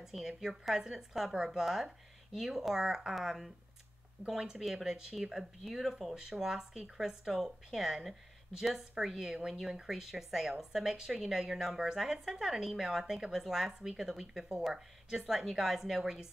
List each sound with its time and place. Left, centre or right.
0.0 s a woman's voice: centre
4.4 s speech: centre
6.3 s speech: centre